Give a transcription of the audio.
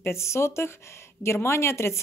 Германия.